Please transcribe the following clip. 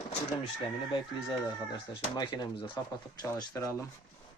Çıkım işlemini bekleyeceğiz arkadaşlar. Şimdi makinemizi kapatıp çalıştıralım.